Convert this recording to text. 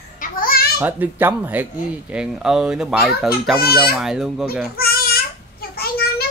Hết nước chấm thiệt chứ chàng ơi, nó bày từ trong ra ngoài luôn coi kìa.